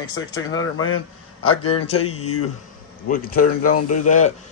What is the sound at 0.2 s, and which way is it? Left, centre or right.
A man's voice, left.